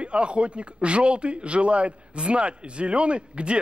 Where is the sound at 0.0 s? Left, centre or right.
Right.